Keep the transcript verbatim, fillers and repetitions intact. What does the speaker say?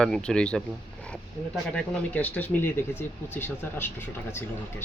চুরি হয়েছে আপনার? টাকাটা এখন আমি ক্যাশ ট্যাশ মিলিয়ে দেখেছি, পঁচিশ হাজার আটশো টাকা ছিল আমার ক্যাশ।